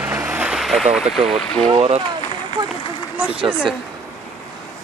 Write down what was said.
Это вот такой вот город. Сейчас все.